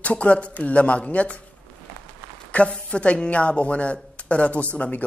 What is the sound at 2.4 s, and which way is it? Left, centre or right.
Speech, left.